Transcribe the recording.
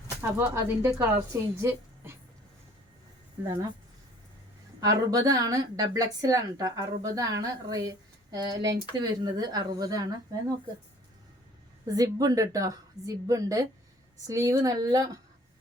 അപ്പോൾ അതിന്റെ colour change എന്താണ്? 60ആണ്, ഡബിൾ എക്സലാണ് കേട്ടോ. 60ആണ് ലെങ്ത് വരുന്നത്, 60ആണ്. വേഗം നോക്ക്, സിബുണ്ട് കേട്ടോ, സിബുണ്ട്. സ്ലീവ് നല്ല.